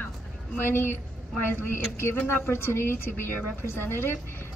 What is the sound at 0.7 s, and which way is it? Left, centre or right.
Speech, left.